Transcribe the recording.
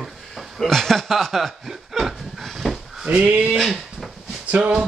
1, 2.